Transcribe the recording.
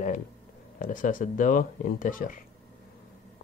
العين على أساس الدواء ينتشر.